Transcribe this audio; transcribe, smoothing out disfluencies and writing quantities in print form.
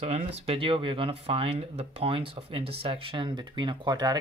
So in this video, we are going to find the points of intersection between a quadratic